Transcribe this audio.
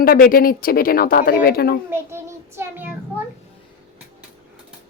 বেটে নিচ্ছে, বেটে নাও তাড়াতাড়ি, বেটে নাও। বেটে নিচ্ছি আমি এখন।